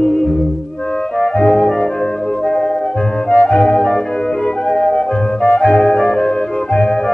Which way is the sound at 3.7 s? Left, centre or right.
Centre.